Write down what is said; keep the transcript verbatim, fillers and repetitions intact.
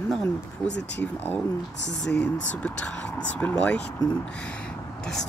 Anderen mit positiven Augen zu sehen, zu betrachten, zu beleuchten, dass